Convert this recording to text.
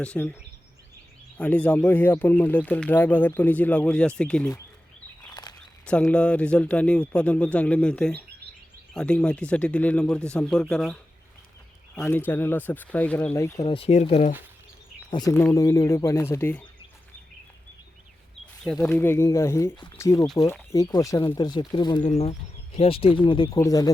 आणि जांभळ हे आपण म्हटलं तर ड्राय भागात पण हिची लागवड जास्त केली, चांगला रिझल्ट आणि उत्पादन पण चांगलं मिळते. अधिक माहितीसाठी दिलेल्या नंबरवरती संपर्क करा आणि चॅनलला सबस्क्राईब करा, लाईक करा, शेअर करा असे नवनवीन व्हिडिओ पाहण्यासाठी. हे आता रिबॅगिंग आहे. जी रोपं एक वर्षानंतर शेतकरी बंधूंना ह्या स्टेजमध्ये खोड झाल्या.